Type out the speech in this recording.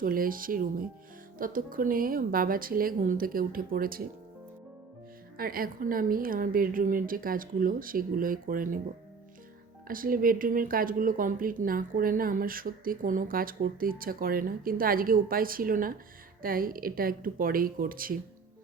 চলে এসেছি রুমে। ততক্ষণে বাবা ছেলে ঘুম থেকে উঠে পড়েছে। আর এখন আমি আমার বেডরুমের যে কাজগুলো সেগুলোই করে নেব। আসলে বেডরুমের কাজগুলো কমপ্লিট না করে না আমার সত্যি কোনো কাজ করতে ইচ্ছা করে না, কিন্তু আজকে উপায় ছিল না, তাই এটা একটু পরেই করছি।